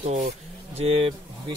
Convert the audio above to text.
તો જે